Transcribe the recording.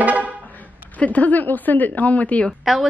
If it doesn't, we'll send it home with you. Elle.